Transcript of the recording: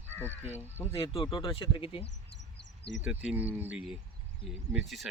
Okay, तुमचं हे total क्षेत्र किती आहे? इथं 3 बिघे हे मिरचीसाठी.